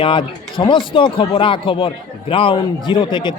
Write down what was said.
আজ সমস্ত খবরাখবর গ্রাউন্ড জিরো থেকে।